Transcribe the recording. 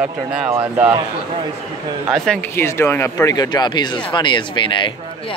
Now, and I think he's doing a pretty good job. He's as funny as Vinay.